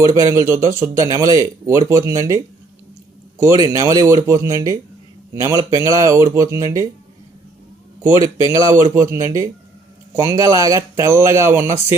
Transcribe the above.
ఓడిపోయే రంగులు చూద్దాం. శుద్ధ నెమలి ఓడిపోతుందండి. కోడి నెమలి ఓడిపోతుందండి. నెమలి పింగళ ఓడిపోతుందండి. కోడి పింగళ ఓడిపోతుందండి. కొంగలాగా తెల్లగా ఉన్న.